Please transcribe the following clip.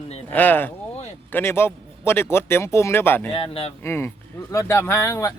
นี่ เออ โอ้ย ก็นี่บ่ได้กดเต็มปุ่มเด้อบาดนี้ แม่นครับ รถดำห้าง